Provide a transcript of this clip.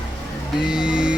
B.